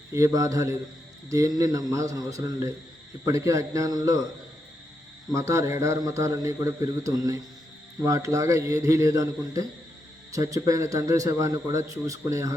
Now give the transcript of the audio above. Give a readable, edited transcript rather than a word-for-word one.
ఏ బాధ లేదు. దేన్ని నమ్మాల్సిన అవసరం లేదు. ఇప్పటికే అజ్ఞానంలో మతాలు, ఎడారి మతాలన్నీ కూడా పెరుగుతూ ఉన్నాయి. వాటిలాగా ఏదీ లేదు అనుకుంటే చచ్చిపోయిన తండ్రి శవాన్ని కూడా చూసుకునే.